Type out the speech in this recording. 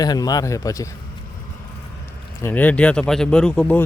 મારશે પછી. રેઢિયા તો પાછો બરુકો બહુ.